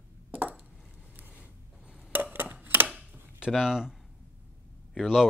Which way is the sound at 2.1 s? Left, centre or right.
Right.